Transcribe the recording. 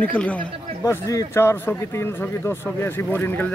निकल रहा है? बस जी 400 की, 300 की, 200 की ऐसी बोरी निकल।